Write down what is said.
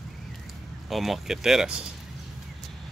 O mosqueteras.